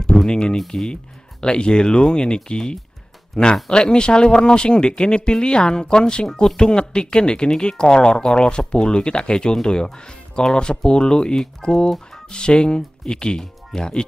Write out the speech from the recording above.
Blue ngene iki, lek yellow ngene iki. Nah, lek misale warna sing ndek kene pilihan, kon sing kudu ngetike ndek kene iki color 10 iki tak gawe contoh ya. Color 10 iku sing iki ya.